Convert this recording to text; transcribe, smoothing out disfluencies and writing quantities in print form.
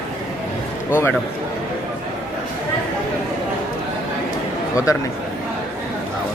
हो मॅडम, उधर नहीं.